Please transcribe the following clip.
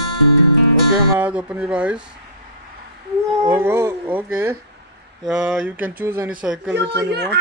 Okay, Ahmad, open your eyes. Oh, okay. You can choose any cycle which one you want.